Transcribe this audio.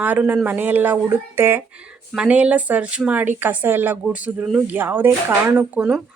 ನನ್ನ ಮನೆಯೆಲ್ಲ ಹುಡುಕ್ತೆ, ಮನೆಯೆಲ್ಲ ಸರ್ಚ್ ಮಾಡಿ ಕಸ ಎಲ್ಲ ಗುಡ್ಸಿದ್ರು ಯಾವುದೇ ಕಾರಣಕ್ಕೂ.